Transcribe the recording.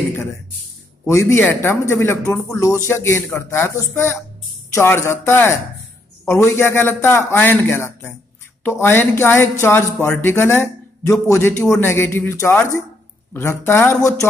करे। कोई भी एटम जब इलेक्ट्रॉन को लॉस या गेन करता है तो उस पर चार्ज आता है और वही क्या कहलाता है, आयन कहलाता है। तो आयन क्या है, एक चार्ज पार्टिकल है जो पॉजिटिव और नेगेटिव चार्ज रखता है और वो।